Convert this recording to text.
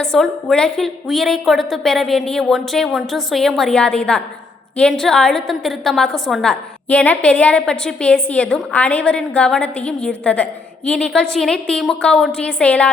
சொல், உலகில் உயிரை கொடுத்து பெற வேண்டிய ஒன்றே ஒன்று சுயமரியாதைதான் என்று அழுத்தம் திருத்தமாக சொன்னார் என பெரியாரை பற்றி பேசியதும் அனைவரின் கவனத்தையும் ஈர்த்தது. இந்நிகழ்ச்சியினை திமுக ஒன்றிய செயலாளர்.